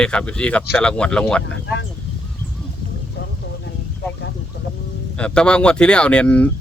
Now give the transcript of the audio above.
ครับพี่ครับแต่ละงวดละงวดนะ สองตัวนั้นไปกลับตัวละหมื่น แต่ว่างวดที่แล้วเนี่ย